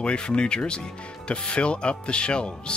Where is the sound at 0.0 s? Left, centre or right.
Left.